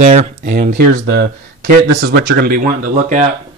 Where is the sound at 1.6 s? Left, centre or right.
Right.